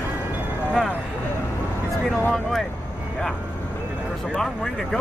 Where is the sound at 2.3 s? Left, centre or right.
Centre.